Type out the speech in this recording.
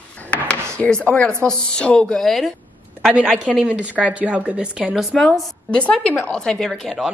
Here's, oh my God, it smells so good. I mean, I can't even describe to you how good this candle smells. This might be my all-time favorite candle. I'm